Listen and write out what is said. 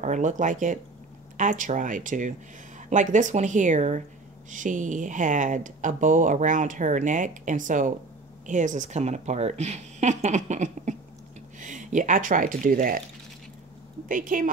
Or look like it. I tried to. Like this one here, she had a bow around her neck, and so his is coming apart. Yeah, I tried to do that. They came